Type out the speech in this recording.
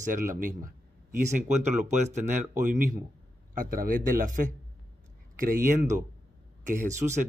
Ser la misma. Y ese encuentro lo puedes tener hoy mismo a través de la fe, creyendo que Jesús es